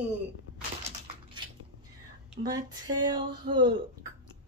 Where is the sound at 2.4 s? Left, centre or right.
Centre.